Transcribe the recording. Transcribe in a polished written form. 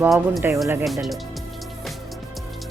బాగుంటాయి ఉల్లగడ్డలు.